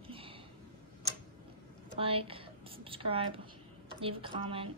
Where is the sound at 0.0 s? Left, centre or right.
Centre.